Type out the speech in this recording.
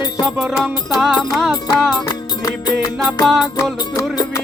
সব রং তামাশা, নিবে না পাগল।